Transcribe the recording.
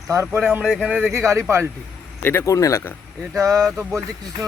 তারপরে আমরা এখানে দেখি গাড়ি পাল্টি। এটা কোন এলাকা? এটা তো বলছি কৃষ্ণ।